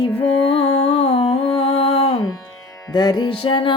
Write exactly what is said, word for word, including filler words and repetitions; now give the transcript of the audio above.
ஓம் தரிசனம்.